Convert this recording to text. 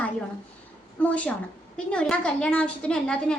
കാര്യമാണ്, മോശമാണ്. പിന്നെ ഒരു കല്യാണ ആവശ്യത്തിനും എല്ലാത്തിനും.